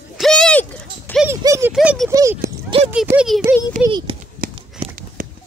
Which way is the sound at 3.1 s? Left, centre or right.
Centre.